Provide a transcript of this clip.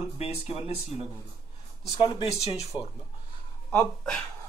Base के बदले सी लगा दिया। This called base change formula. अब।